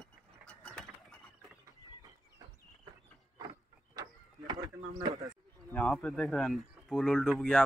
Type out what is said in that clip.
यहाँ पे देख रहे हैं पुल उल डूब गया।